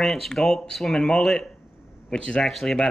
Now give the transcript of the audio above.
Inch Gulp swimming mullet, which is actually about